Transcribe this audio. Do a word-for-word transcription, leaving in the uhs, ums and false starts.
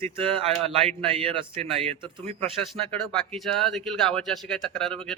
तिथं लाईट नाहीये, रस्ते नाहीये, तर तुम्ही प्रशासनाकडे बाकीच्या देखील गावाची अशी काही तक्रार वगैरे?